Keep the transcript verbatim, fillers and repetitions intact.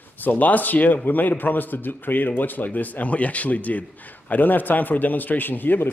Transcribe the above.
So last year, we made a promise to do, create a watch like this, and we actually did. I don't have time for a demonstration here, but if